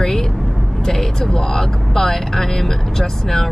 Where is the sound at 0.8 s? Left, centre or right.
Centre.